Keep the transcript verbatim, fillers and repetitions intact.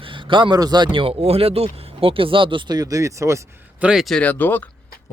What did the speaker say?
Камеру заднього огляду. Поки ззаду стою, дивіться, ось третій рядок.